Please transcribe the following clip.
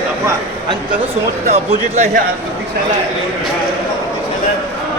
दाखवा. आणि तसंच समोर तिथं अपोजिटला हे प्रतीक्षाला आहे. प्रतीक्षाला.